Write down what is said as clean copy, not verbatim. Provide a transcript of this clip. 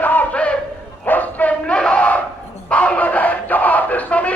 Muslim leader Bangladesh Jamaat Islami.